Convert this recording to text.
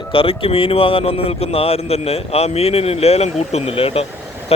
കറിക്ക് മീൻ വാങ്ങാൻ വന്ന് നിൽക്കുന്ന ആരും തന്നെ ആ മീനിന് ലേലം കൂട്ടുന്നില്ല കേട്ടോ.